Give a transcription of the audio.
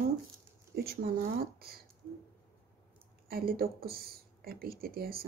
3 manat 59 qəpikdir deyəsən.